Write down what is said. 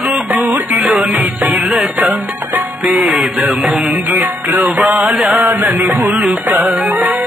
గూటిలోని చిలక, పేద ముంగిట్లో వాలానని ఉలుక.